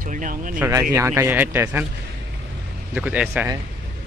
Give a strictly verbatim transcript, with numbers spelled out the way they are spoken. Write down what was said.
So guys यहाँ का यह है स्टेशन जो कुछ ऐसा है।